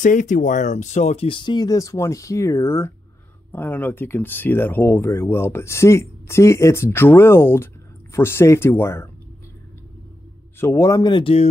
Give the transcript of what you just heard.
Safety wire them. So if you see this one here, I don't know if you can see that hole very well, but see, it's drilled for safety wire. So what I'm going to do